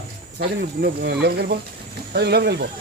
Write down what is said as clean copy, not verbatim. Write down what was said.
సచిన్, లోపలికి వెళ్ళిపో. సచిన్, లోపలికి వెళ్ళిపో.